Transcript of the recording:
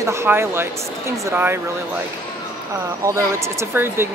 The highlights, the things that I really like, although it's a very big